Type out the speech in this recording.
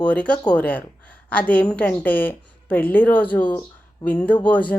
కోరిక కోరారు. అదేమిటంటే పెళ్లి రోజు విందు భోజనం.